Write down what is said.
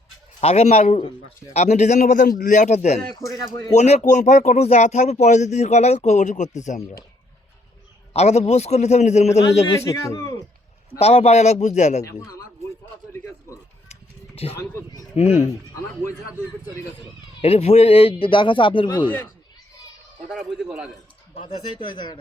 আগে মার আপনি ডিজাইন উপাদান লেআউটটা দেন, কোনে কোন পারে কত যা থাকবে, পরে যদি করা লাগে ওটি করতেছি আমরা। আগে তো বুঝ করলে হবে, নিজের মতো নিজে বুঝ করতে হবে, তারপর বাইরে লাগ বুঝ দেওয়া লাগবে। আমার বই ছাড়া চলে গেছে করো। আমি কত আমার বই ছাড়া 2 ফিট চলে গেছে। এটা ভুঁই, এই ডাক আছে আপনার ভুঁই। কথাটা বুঝতে বলা গেল। বাতাসেই তো ওই জায়গাটা।